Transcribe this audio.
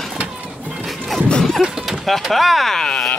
Ha ha!